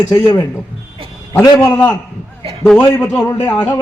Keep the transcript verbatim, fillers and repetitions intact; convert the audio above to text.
செய்ய வேண்டும். அதே போலதான் இந்த ஓய்வு பெற்றவர்களுடைய அகவ.